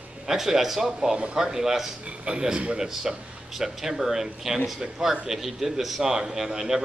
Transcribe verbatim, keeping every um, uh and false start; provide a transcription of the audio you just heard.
Actually, I saw Paul McCartney last, I guess when it's September in Candlestick Park, and he did this song, and I never.